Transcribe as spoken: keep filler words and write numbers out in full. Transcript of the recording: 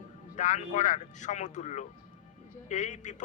দান করার সমতুল্য। এই।